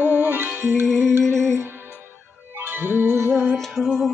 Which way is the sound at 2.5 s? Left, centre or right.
Right.